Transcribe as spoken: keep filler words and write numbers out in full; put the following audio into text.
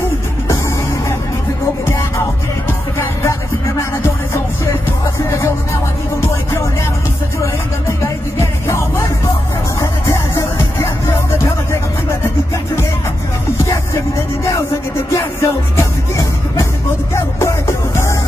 모두 다.